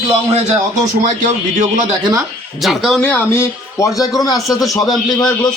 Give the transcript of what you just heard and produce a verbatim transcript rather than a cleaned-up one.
Long হয়ে যায়, অত সময় কেউ ভিডিওগুলো দেখে না, যার কারণে আমি পর্যায়ক্রমে আস্তে আস্তে সব অ্যাম্পলিফায়ারগুলো।